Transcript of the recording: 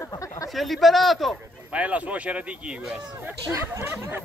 Si è liberato! Ma è la suocera di chi questo?